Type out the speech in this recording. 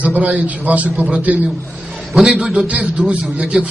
Забирають ваших побратимів. Вони йдуть до тих друзів, яких